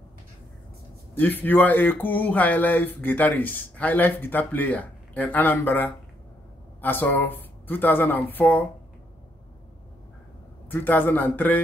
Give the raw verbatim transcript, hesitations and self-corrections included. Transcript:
If you are a cool high life guitarist, high life guitar player in Anambra, as of two thousand four, two thousand three.